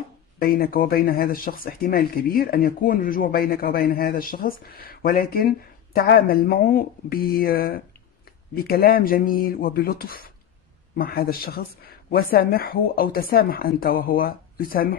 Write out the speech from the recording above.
بينك وبين هذا الشخص، احتمال كبير أن يكون رجوع بينك وبين هذا الشخص، ولكن تعامل معه بكلام جميل وبلطف مع هذا الشخص، وسامحه أو تسامح أنت وهو، يسامح.